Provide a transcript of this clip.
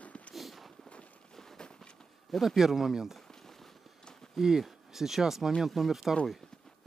Это первый момент. И сейчас момент номер второй.